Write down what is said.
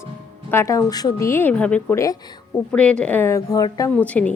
কাটা অংশ দিয়ে এভাবে করে উপরের ঘরটা মুছে নিই।